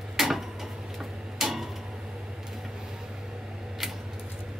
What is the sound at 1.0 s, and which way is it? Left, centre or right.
Tick-tock, centre.